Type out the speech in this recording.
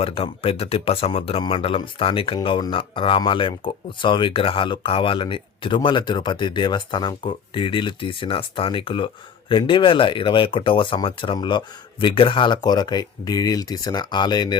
వర్గం పెద్దతిప్పసముద్రం మండలం స్థానికంగా ఉన్న రామాలయంకు ఉత్సవ విగ్రహాలు కావాలని తిరుమల తిరుపతి దేవస్థానంకు డీడీలు తీసిన స్థానికులు 2021వ సంవత్సరంలో విగ్రహాల కొరకై డీడీలు తీసిన ఆలయ.